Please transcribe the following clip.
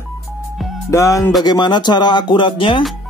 Dan bagaimana cara akuratnya?